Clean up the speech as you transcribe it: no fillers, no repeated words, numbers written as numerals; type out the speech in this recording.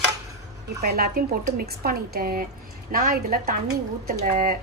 இப்போ எல்லாத்தையும் போட்டு மிக்ஸ் பண்ணிட்டேன். நான் இதில் தண்ணி ஊற்றலை.